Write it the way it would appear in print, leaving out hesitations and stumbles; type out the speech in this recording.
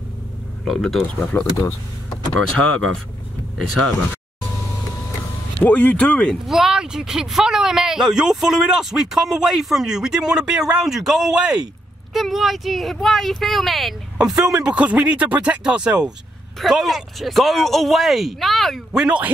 Lock the doors, bruv. Lock the doors. Bro, it's her, bruv. It's her, bruv. What are you doing? Why do you keep following me? No, you're following us. We've come away from you. We didn't want to be around you. Go away. Then why are you filming? I'm filming because we need to protect ourselves. Protect yourself. Go away. No. We're not here.